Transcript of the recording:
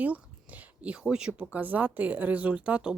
І хочу показати результат.